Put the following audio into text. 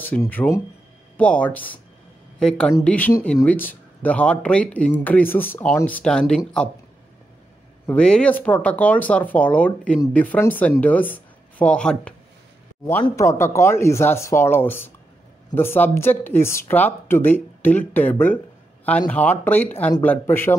Syndrome, POTS, a condition in which the heart rate increases on standing up. Various protocols are followed in different centers for HUTT. One protocol is as follows. The subject is strapped to the tilt table and heart rate and blood pressure